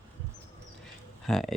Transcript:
হ্যাঁ।